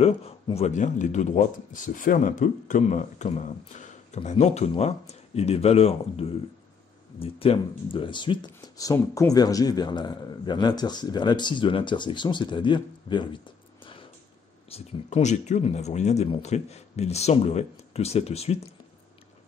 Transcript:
On voit bien les deux droites se ferment un peu comme un entonnoir, et les valeurs des termes de la suite semblent converger vers l'abscisse de l'intersection, c'est-à-dire vers 8. C'est une conjecture, nous n'avons rien démontré, mais il semblerait que cette suite